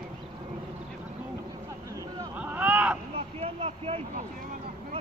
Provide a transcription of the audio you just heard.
Unlucky, unlucky.